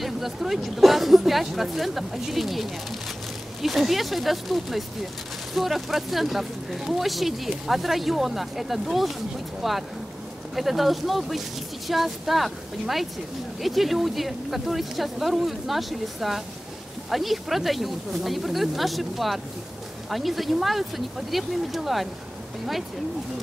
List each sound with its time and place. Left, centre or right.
0.0 s speech: centre